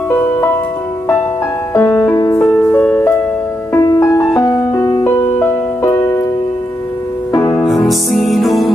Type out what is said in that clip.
Ang sino